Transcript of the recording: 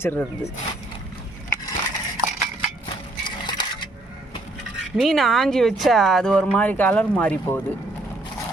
வச்சிடுறது. மீனை ஆஞ்சி வச்சா அது ஒரு மாதிரி கலர் மாறி போகுது.